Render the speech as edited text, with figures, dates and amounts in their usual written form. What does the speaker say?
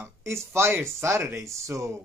It's Fire Saturday, so